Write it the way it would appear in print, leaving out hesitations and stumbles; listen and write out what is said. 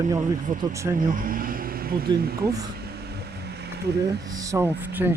W otoczeniu budynków, które są w części.